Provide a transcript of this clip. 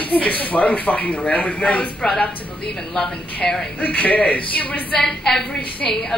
You think it's fun fucking around with me? I was brought up to believe in love and caring. Who cares? You resent everything.